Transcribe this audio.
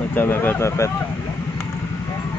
Mepet-mepet.